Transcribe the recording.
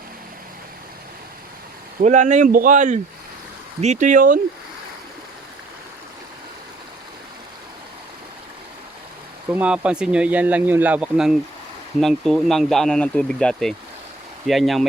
Wala na yung bukal. Dito yon. Kung mapapansin nyo, yan lang yung lawak ng daanan ng tubig dati. Yan yung